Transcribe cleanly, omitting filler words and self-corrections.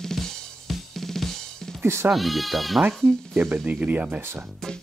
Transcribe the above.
Της άνοιγε τ' αρνάκι και έμπαινε η γριά μέσα.